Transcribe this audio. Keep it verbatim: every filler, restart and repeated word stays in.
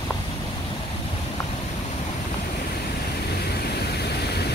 (no speech)